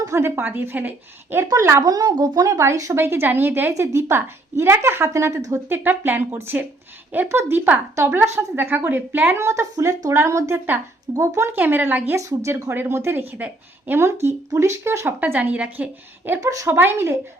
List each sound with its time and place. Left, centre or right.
0.2 s a woman's voice: right
1.8 s speech: right
2.5 s a woman's voice: right
3.0 s a woman's voice: right
5.6 s a woman's voice: right
9.4 s a woman's voice: right
10.1 s a woman's voice: right
11.5 s speech: right
12.1 s a woman's voice: right
15.2 s speech: right
15.5 s a woman's voice: centre
16.4 s a woman's voice: right
16.7 s a woman's voice: right